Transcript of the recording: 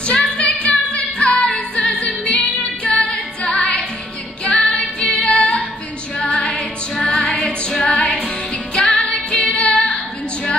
Just because it hurts doesn't mean you're gonna die. You gotta get up and try, try, try. You gotta get up and try.